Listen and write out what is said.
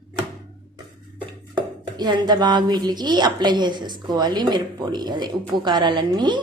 ఇదంతా బాగా వీటికి అప్లై చేసేసుకోవాలి. మిరప్పొడి అదే ఉప్పు కారాలన్నీ.